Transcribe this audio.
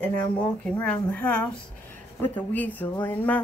And I'm walking around the house with a weasel in my